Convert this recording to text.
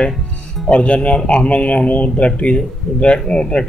और general Ahmad Mahmood director.